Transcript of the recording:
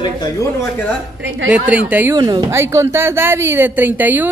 31 va a quedar. De 31. Ahí contás, David, de 31.